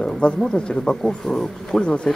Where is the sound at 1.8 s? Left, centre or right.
Left.